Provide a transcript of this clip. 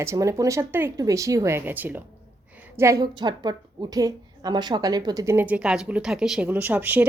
মানে 6:45টার একটু বেশি হয়ে গেছিলো। যাই হোক, ঝটপট উঠে আমার সকালের প্রতিদিনের যে কাজগুলো থাকে সেগুলো সব সেরে।